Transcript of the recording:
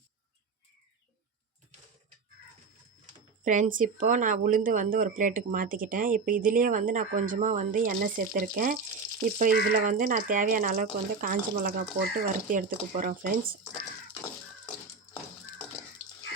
Friends, இப்போது நான் உளுந்து வந்து ஒரு பிளேட்டுக்கு மாற்றிக்கிட்டேன். இப்போ இதிலே வந்து நான் கொஞ்சமாக வந்து எண்ணெய் சேர்த்துருக்கேன். இப்போ இதில் வந்து நான் தேவையான அளவுக்கு வந்து காஞ்ச மிளகா போட்டு வறுத்து எடுத்துக்க போகிறேன் ஃப்ரெண்ட்ஸ்.